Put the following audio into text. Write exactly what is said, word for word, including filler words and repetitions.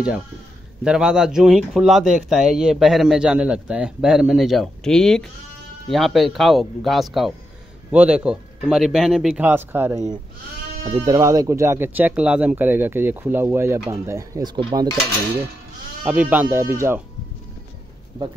जाओ। दरवाज़ा जो ही खुला देखता है ये बाहर में जाने लगता है, बाहर में नहीं जाओ, ठीक। यहाँ पे खाओ, घास खाओ। वो देखो तुम्हारी बहनें भी घास खा रही हैं। अभी दरवाजे को जाके चेक लाजम करेगा कि ये खुला हुआ है या बंद है। इसको बंद कर देंगे। अभी बंद है, अभी जाओ।